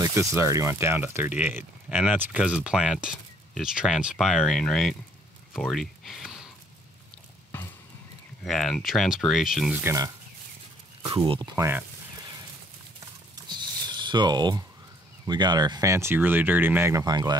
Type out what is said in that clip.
Like this has already went down to 38. And that's because the plant is transpiring, right? 40. And transpiration is gonna cool the plant. So we got our fancy, really dirty magnifying glass.